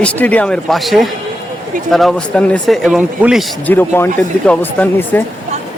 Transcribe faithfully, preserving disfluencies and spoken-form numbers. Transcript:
স্টেডিয়ামের পাশে তারা অবস্থান নিয়েছে এবং পুলিশ জিরো পয়েন্টের দিকে অবস্থান নিছে।